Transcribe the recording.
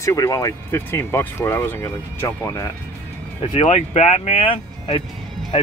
But he wanted like 15 bucks for it. I wasn't gonna jump on that. If you like Batman, I